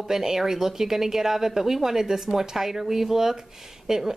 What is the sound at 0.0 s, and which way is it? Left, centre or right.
Speech, centre.